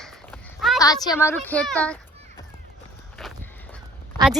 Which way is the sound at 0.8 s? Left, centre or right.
Centre.